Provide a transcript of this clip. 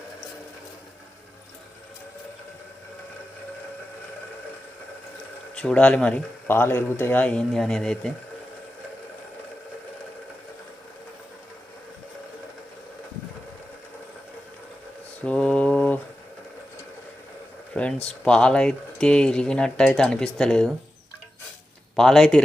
చూడాలి మరి పాలు ఇరుగుతాయా ఏంది అనేది అయితే. సో ఫ్రెండ్స్, పాలైతే ఇరిగినట్టు అయితే అనిపిస్తలేదు. పాలైతే.